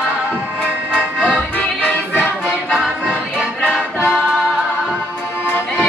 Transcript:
Ой, милый ся не бачу, є правда.